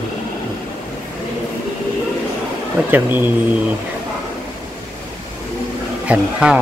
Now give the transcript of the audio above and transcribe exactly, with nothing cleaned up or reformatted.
ก็จะมี แผ่นผ้า